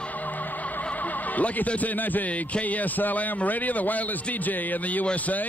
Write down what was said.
Lucky 1390 KSLM Radio, the wildest DJ in the USA.